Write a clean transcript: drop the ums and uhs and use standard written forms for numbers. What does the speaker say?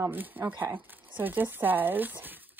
Okay, so it just says,